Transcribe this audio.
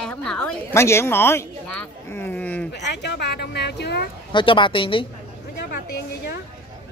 Không nổi. Mang về không nổi. Dạ. Ừ. Ai cho bà đồng nào chưa? Thôi cho bà tiền đi. Ai cho bà tiền gì chứ?